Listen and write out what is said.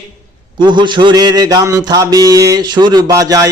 কুহু সুরের গান থামিয়ে সুর বাজায়।